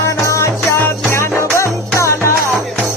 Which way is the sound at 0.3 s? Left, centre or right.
Left.